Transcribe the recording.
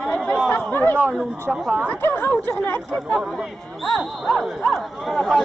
Sbirlon l'un ciapà. Ma che غوتو حنا عاد.